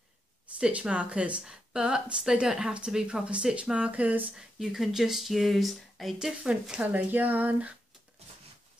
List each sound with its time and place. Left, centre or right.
0.6 s a woman's voice: centre
4.4 s speech: centre
6.1 s a woman's voice: centre
7.1 s speech: right